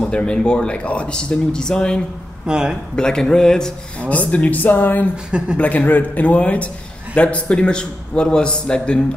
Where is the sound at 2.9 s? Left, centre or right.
Centre.